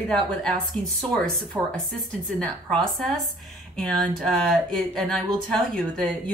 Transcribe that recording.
That with asking source for assistance in that process. And I will tell you that